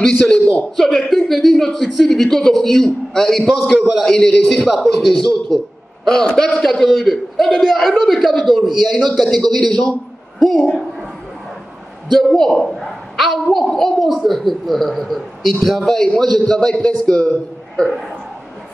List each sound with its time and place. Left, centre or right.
0.0 s a man's voice: centre
4.6 s a woman's voice: centre
9.4 s a man's voice: centre
12.1 s a woman's voice: centre
17.8 s a woman's voice: centre